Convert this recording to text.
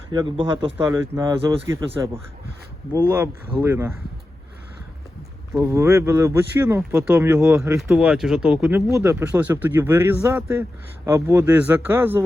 Як багато ставлять на заводських прицепах, була б глина. Вибили в бочину, потім його рихтувати вже толку не буде, прийшлося б тоді вирізати або десь заказувати.